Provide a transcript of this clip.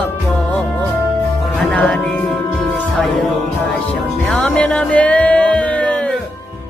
하나님이 사용하셨네. 아멘, 아멘.